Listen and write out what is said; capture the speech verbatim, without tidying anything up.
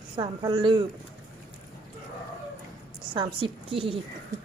สามพันลืบ สามสิบกีบ.